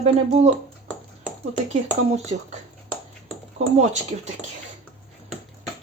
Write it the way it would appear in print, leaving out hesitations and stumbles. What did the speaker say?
Аби не було отаких камуцьок, комочків таких.